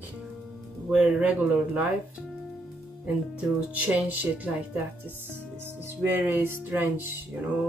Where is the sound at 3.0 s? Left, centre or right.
Centre.